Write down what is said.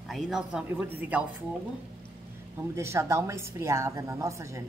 Aí eu vou desligar o fogo, vamos deixar dar uma esfriada na nossa geleia.